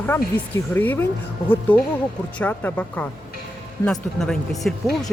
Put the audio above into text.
200 гривень готового курча табака. У нас тут новеньке сільпо вже.